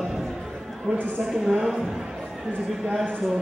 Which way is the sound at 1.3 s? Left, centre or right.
Centre.